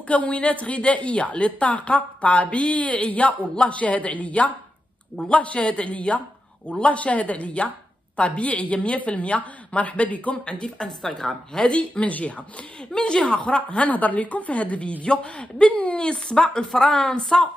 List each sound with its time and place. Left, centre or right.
0.1 s a woman's voice: left
11.0 s a woman's voice: centre
11.6 s a woman's voice: left
12.9 s speech: left
13.6 s a woman's voice: left
16.0 s speech: left